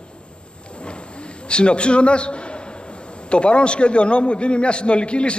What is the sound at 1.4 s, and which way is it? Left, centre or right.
A man's voice, left.